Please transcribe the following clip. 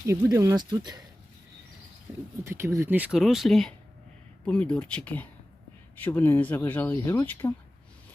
І буде у нас тут такі будуть низькорослі помідорчики, щоб вони не заважали огірочкам.